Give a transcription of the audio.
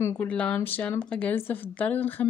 نقول لا نمشي أنا نبقى جالسة في الدار. نخمم.